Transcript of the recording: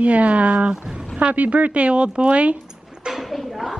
Yeah. Happy birthday, old boy.